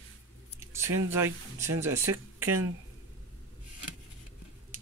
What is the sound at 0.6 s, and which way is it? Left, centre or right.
Speech, centre.